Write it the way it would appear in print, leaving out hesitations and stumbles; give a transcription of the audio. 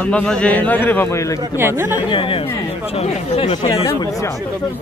Mam nadzieję, nagrywa moje legitymacje. Nie, nie. Nie. 6, 7.